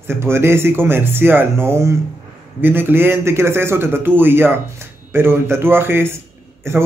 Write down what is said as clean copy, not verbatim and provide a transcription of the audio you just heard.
Se podría decir comercial, ¿no? Viene el cliente, quiere hacer eso, te tatúo y ya. Pero el tatuaje es algo